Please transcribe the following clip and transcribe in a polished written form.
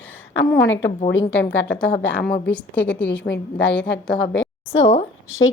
আম্মু অনেকটা boring time কাটাতে হবে, আম্মুর 20 থেকে 30 মিনিট দাঁড়িয়ে থাকতে হবে। সো সেই।